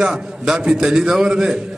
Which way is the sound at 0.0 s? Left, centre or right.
Centre.